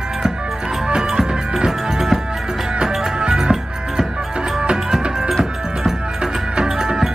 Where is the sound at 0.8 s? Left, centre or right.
Centre.